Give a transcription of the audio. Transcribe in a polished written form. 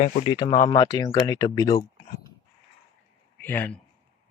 Ko dito mga kamatik yung ganito, bilog. Yan.